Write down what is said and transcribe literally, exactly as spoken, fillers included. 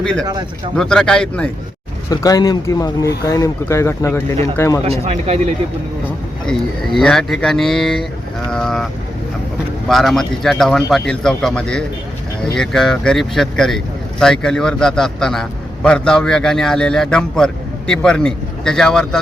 Bill, दुसरं काहीच नाही. सर, काय नेमकी मागणी, काय नेमकं काय घटना घडलेली आणि काय मागणी आहे? काय दिलंय ते पूर्ण? या ठिकाणी अ, बारामतीच्या ढवण पाटील चौकामध्ये अ, एक गरीब शेतकरी सायकलीवर जात असताना भरधाव वेगाने आलेल्या डंपर टिपरनी त्याच्यावरचा.